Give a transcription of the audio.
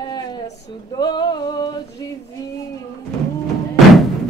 Do divino.